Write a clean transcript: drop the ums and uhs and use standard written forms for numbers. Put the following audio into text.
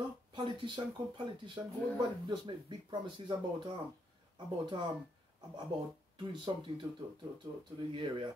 Politician come, politician go. Everybody just make big promises about doing something to the area.